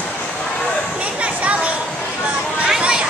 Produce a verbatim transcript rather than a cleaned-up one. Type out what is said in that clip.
Make that Shelby.